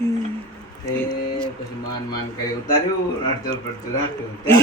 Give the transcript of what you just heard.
તે પછી માન માન કરી ઉતાર્યું, અડધો પડતું રાખ્યું.